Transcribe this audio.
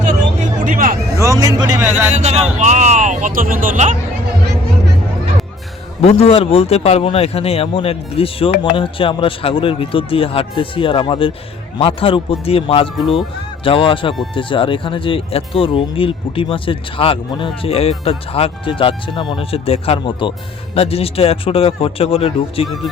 রঙিন পুঁটি মাছ। রঙিন পুঁটি মাছ। ওয়াও, কত সুন্দর না বন্ধু, আর বলতে পারবো না, এখানে এমন এক দৃশ্য, মনে হচ্ছে আমরা সাগরের ভিতর দিয়ে হাঁটতেছি আর আমাদের মাথার উপর দিয়ে মাছগুলো যাওয়া আসা করতেছে। আর এখানে যে এত রঙিন পুঁটি মাছের ঝাঁক, মনে হচ্ছে এক একটা ঝাঁক যে যাচ্ছে না, মনে হচ্ছে দেখার মতো না। জিনিসটা 100 টাকা খরচা করে ঢুকছি, কিন্তু।